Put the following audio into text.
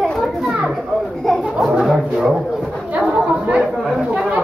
Dankjewel.